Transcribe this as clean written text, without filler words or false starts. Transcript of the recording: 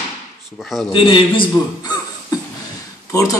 Subhanallah. Deneyimiz bu. Portakal.